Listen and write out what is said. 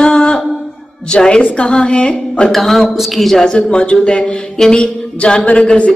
जायज़ कहाँ है और कहाँ उसकी इजाज़त मौजूद है, यानी जानवर अगर।